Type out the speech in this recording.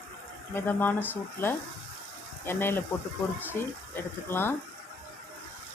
மிதமான சூட்டில் எண்ணெயில் போட்டு பொரித்து எடுத்துக்கலாம்.